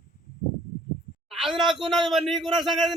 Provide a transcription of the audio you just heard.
అది నాకున్నది, మరి నీకున్న సంగతి.